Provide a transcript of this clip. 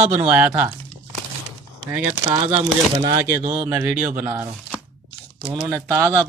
बनवाया था। मैंने कहा ताज़ा मुझे बना के दो, मैं वीडियो बना रहा हूँ। तो उन्होंने ताज़ा।